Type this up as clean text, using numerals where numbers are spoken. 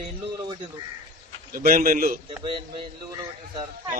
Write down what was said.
ఇండ్లు కూలగొట్టిండ్రు. 70-80 ఇండ్లు. 70-80 ఇండ్లు కూలగొట్టిండ్రు సార్.